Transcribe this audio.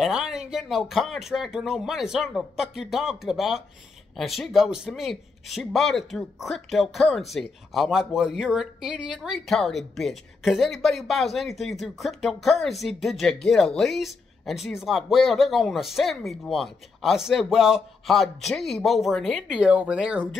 And I didn't get no contract or no money, so I don't know what the fuck you're talking about. And she goes to me, she bought it through cryptocurrency. I'm like, well, you're an idiot retarded bitch. Because anybody who buys anything through cryptocurrency, did you get a lease? And she's like, well, they're going to send me one. I said, well, Hajib over in India over there who